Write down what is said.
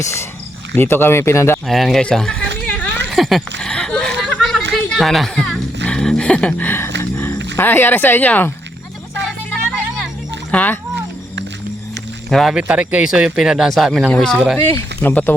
Dito kami pinada. Ayan guys ah. Ano? Ano nangyari sa inyo? Ha? Grabe tarik guys, so yung pinadaan sa amin ng waste grass. Ano ba ito?